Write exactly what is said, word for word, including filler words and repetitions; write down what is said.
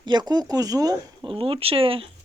Яку козу лучше?